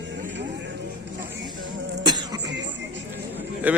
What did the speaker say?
Evet.